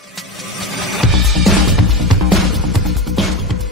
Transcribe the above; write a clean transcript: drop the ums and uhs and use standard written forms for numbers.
(no speech)